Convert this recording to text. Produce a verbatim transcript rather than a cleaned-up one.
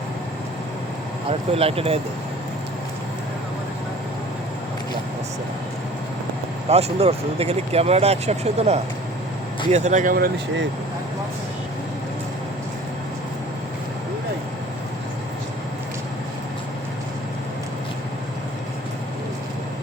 আর একটু লাইটটা নিয়ে দে। না, হচ্ছে না। তাও সুন্দর হচ্ছে যদি খালি ক্যামেরাটা একশো একশো হতো না, ডিএসএলআর ক্যামেরা নিয়ে সে।